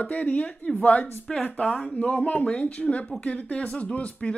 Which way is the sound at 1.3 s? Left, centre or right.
Centre.